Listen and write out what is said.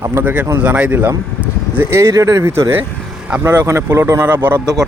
আপনাদেরকে এখন জানাই দিলাম যে এই রেটের ভিতরে আপনারা ওখানে প্লট ওনারা বরাদ্দ।